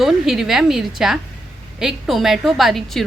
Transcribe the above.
2 हिरव्या मिरच्या, 1 टोमॅटो बारीक चिरून.